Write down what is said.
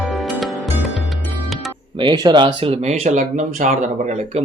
மேஷ ராசியில் மேஷ லக்னம் சார்ந்த நபர்களுக்கு.